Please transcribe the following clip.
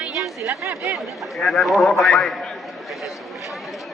ย่างสิราคาแพงเด้อ เคลื่อนตัวเข้าไป